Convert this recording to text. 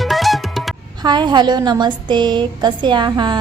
हाय, hello, नमस्ते, कसे आहात?